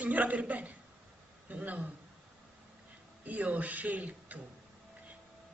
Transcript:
Signora per bene. No, io ho scelto.